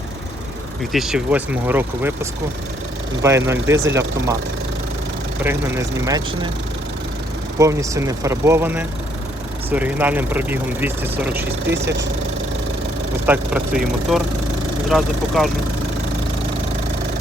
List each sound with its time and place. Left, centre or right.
0.9 s speech: centre
3.2 s speech: centre
5.4 s speech: centre
7.6 s speech: centre
11.7 s speech: right
13.2 s speech: centre